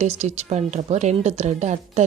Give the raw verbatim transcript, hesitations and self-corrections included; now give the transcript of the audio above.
Stitch பண்ணுறப்போ ரெண்டு thread at a.